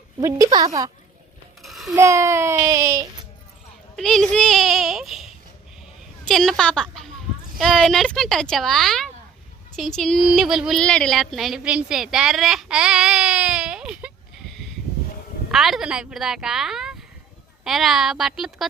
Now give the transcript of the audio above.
బుడ్డి పాప ప్రిన్సీ, చిన్న పాప. నడుచుకుంటా వచ్చావా? చిన్న చిన్ని బుల్బుల్లడి లేస్తున్నాయండి ప్రిన్సీ అయితే. అర్రే, ఆడుకున్నా ఇప్పుడు దాకా. ఎరా బట్టలు.